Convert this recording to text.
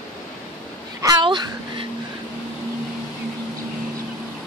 Ow.